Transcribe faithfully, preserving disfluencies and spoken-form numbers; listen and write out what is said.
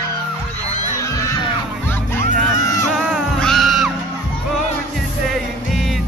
What would you say you need?